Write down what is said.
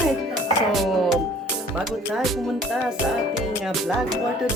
So, bago tayo pumunta sa ating vlog for today,